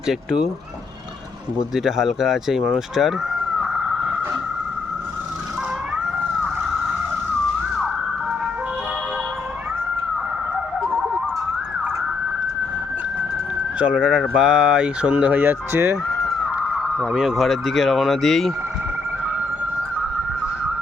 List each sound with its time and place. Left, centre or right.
1.7 s speech: centre
3.6 s vehicle: centre
13.7 s speech: centre
15.1 s speech: right
16.2 s a sound: centre
17.1 s speech: centre